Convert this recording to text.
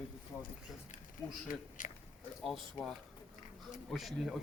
Jezusowi przez uszy osła, ośli.